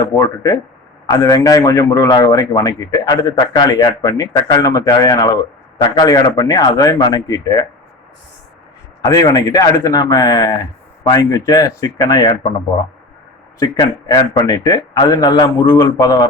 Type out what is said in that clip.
போட்டுட்டு அந்த வெங்காயம் கொஞ்சம் முருகலாக வரைக்கும் வணக்கிட்டு அடுத்து தக்காளி ஆட் பண்ணி, தக்காளி நம்ம தேவையான அளவு தக்காளி ஆட் பண்ணி அதையும் வணக்கிட்டு அடுத்து நம்ம வாங்கி வச்ச சிக்கனை ஆட் பண்ண போகிறோம். சிக்கன் ஆட் பண்ணிவிட்டு அது நல்லா முருகல் பதம்.